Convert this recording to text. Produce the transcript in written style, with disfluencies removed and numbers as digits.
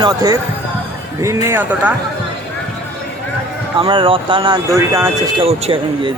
রথের ভিড় নেই অতটা। আমরা রথ টানা, দড়ি টানার চেষ্টা করছি এখন গিয়ে।